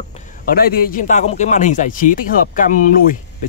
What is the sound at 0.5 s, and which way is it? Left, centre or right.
Speech, left.